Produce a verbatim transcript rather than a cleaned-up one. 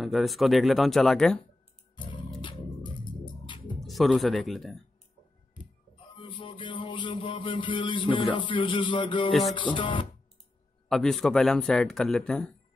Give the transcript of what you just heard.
अगर इसको देख लेता हूँ चला के, शुरू से देख लेते हैं, रुक जा। इसको अभी इसको पहले हम सेट कर लेते हैं।